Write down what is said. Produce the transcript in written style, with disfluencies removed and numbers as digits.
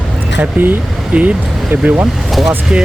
Happy Eid everyone. তো আজকে